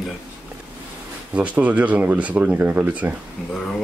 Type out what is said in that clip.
За что задержаны были сотрудниками полиции?